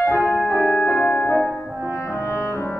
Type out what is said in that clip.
(no speech)